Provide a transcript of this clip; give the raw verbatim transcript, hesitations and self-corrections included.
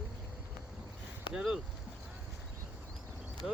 Roll.